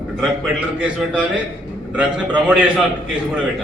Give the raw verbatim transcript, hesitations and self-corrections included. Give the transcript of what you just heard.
Drug peddler case పెట్టాలి, drugs ని promote చేసిన కేసు కూడా పెట్టాలి.